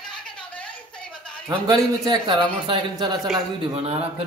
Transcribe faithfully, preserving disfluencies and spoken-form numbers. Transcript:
हम गली में चेक कर रहा, मोटरसाइकिल चला चला वीडियो बना रहा फिर।